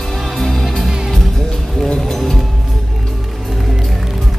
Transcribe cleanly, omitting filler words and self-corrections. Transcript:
Nel cuore.